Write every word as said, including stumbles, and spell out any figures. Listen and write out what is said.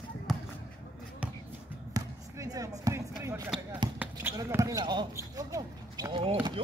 Screen, sir. Screen, screen. Tulad ng kanina, oh. Go, go. Oo.